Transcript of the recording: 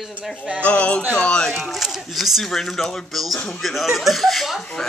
And they're fat. Oh god. You just see random dollar bills poking out of the.